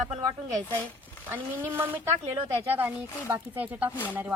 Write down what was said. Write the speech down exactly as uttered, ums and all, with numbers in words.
आपण वाटून घ्यायचं आहे आणि मी निम्म मीठ टाकलेलो त्याच्यात आणि काही बाकीचं याच्यात टाकून घेणार आहे.